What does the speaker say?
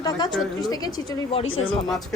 টাকা, 36 থেকে 46 body size হবে।